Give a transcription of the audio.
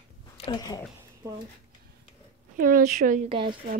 Okay, well, I can't really show you guys them.